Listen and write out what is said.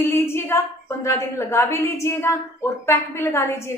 लीजिएगा, 15 दिन लगा भी लीजिएगा और पैक भी लगा लीजिएगा।